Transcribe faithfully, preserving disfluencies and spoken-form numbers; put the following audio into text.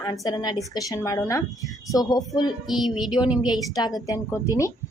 ಆನ್ಸರನ್ನು discussion ಮಾಡೋಣ. So hopeful ಈ video ನಿಮಗೆ ಇಷ್ಟ ಆಗುತ್ತೆ ಅನ್ಕೋತೀನಿ.